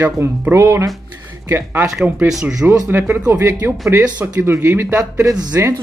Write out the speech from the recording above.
Já comprou, né? Que acho que é um preço justo, né? Pelo que eu vi aqui, o preço aqui do game tá 300.